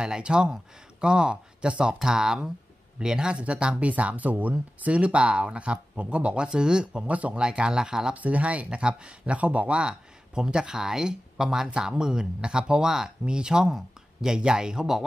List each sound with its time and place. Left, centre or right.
0.0 s speech: centre
7.4 s speech: centre
8.1 s speech: right